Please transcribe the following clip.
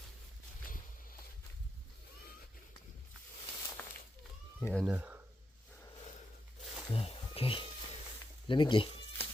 Yan na. Okay. Lamig eh.